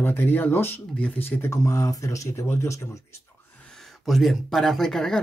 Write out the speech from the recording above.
Batería los 17,07 voltios que hemos visto. Pues bien, para recargar